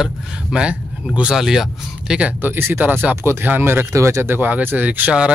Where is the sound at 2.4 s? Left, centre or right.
Right.